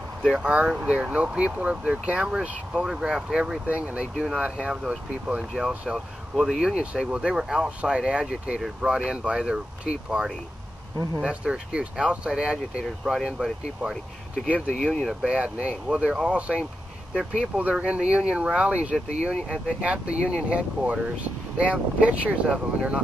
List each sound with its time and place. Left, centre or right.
0.2 s speech: centre
0.5 s speech: centre
4.8 s speech: centre
5.9 s speech: centre
14.8 s speech: centre
15.0 s speech: centre